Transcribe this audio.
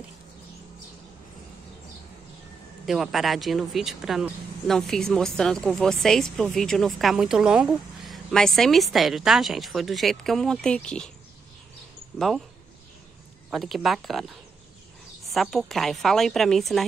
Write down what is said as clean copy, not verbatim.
Deu uma paradinha no vídeo pra não fiz mostrando com vocês, pro vídeo não ficar muito longo. Mas sem mistério, tá, gente? Foi do jeito que eu montei aqui. Bom? Olha que bacana. Sapucaia. Fala aí pra mim se na